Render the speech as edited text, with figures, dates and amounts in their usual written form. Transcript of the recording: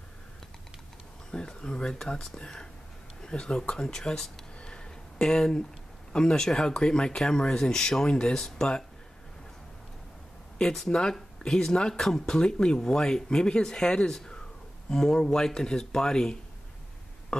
Nice little red dots there. Nice little contrast. And I'm not sure how great my camera is in showing this, but it's not, he's not completely white. Maybe his head is more white than his body.